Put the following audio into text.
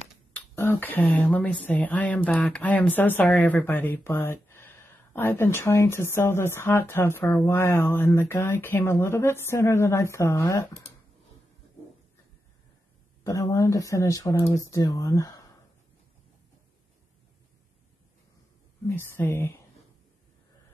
Okay, let me see. I am back. I am so sorry, everybody, but I've been trying to sell this hot tub for a while, and the guy came a little bit sooner than I thought. But I wanted to finish what I was doing. Let me see.